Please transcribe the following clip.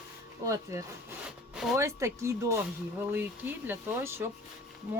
Отвір. Ось такий довгий, великий, для того, щоб